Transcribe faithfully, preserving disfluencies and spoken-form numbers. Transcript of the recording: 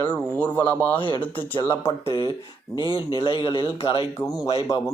ஊர்வலமாக எடுத்துச் செல்லப்பட்டு நீர்நிலைகளில் கரைக்கும் வைபவம்.